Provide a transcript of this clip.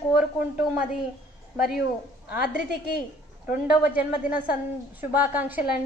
కోరుకుంటూ మరియు ఆద్రితికి రెండవ జన్మదిన శుభాకాంక్షలు.